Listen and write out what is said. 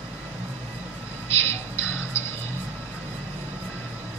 She won't talk to me.